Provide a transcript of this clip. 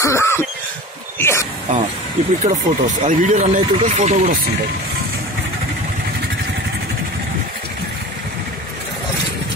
ఇప్పుడు ఇక్కడ ఫోటోస్, అది వీడియో రన్ అవుతుంటే ఫోటో కూడా వస్తుంటుంది.